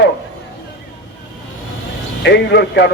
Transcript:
এইগুলোর কেন?